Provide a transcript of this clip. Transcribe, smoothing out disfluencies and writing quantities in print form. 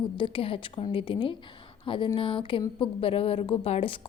ಉದ್ದಕ್ಕೆ ಹಚ್ಕೊಂಡಿದ್ದೀನಿ. ಅದನ್ನು ಕೆಂಪಗೆ ಬರೋವರೆಗೂ.